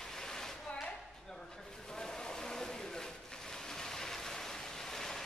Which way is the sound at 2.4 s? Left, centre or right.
Centre.